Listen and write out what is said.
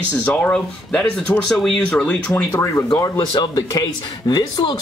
Cesaro. That is the torso we used, or Elite 23, regardless of the case. This looks